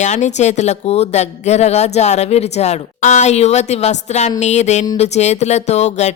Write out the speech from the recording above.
కళ్యాణి చేతులకు దగ్గరగా జార విడిచాడు. ఆ యువతి వస్త్రాన్ని రెండు చేతులతో.